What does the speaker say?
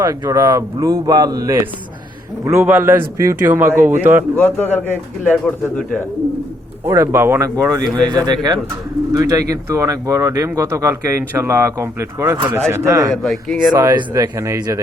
এক জোড়া blue barless beauty হোমা কবুতর। গতকালকে ক্লিয়ার করছে দুইটা। ওরে বাবা, অনেক বড় ডিম। এই যে দেখেন, দুইটাই কিন্তু অনেক বড় ডিম, গতকালকে ইনশাল্লাহ কমপ্লিট করে ফেলেছে। হ্যাঁ, সাইজ দেখেন ভাই, কিং এর সাইজ দেখেন, এই যে।